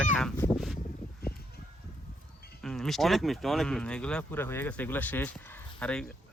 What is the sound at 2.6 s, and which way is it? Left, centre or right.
Speech, centre.